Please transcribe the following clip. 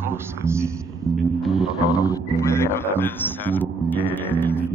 Cosas. Puede condensar.